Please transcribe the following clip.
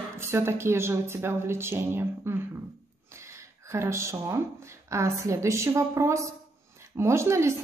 Все такие же у тебя увлечения. Угу. Хорошо. А следующий вопрос. Можно ли